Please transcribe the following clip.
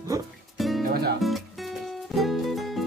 Ya Mas ya.